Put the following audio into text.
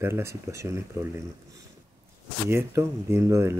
Las situaciones problemas. Y esto viendo del